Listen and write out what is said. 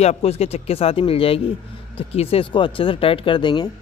आपको इसके चक्के साथ ही मिल जाएगी। तो की से इसको अच्छे से टाइट कर देंगे।